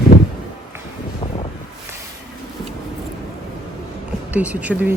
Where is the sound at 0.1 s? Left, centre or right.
Left.